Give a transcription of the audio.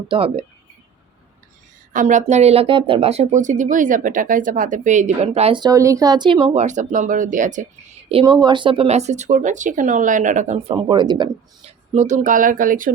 করতে হবে। আমরা আপনার এলাকায় আপনার বাসায় পৌঁছে দিব। হিসাবে টাকা হিসাব হাতে পেয়ে দিবেন। প্রাইসটাও লেখা আছে, ইমো হোয়াটসঅ্যাপ নাম্বারও দেওয়া আছে। ইমো হোয়াটসঅ্যাপে মেসেজ করবেন, সেখানে online order confirm করে দিবেন। নতুন কালার কালেকশন।